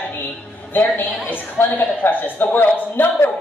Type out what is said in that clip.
Their name is Clinica the Precious, the world's number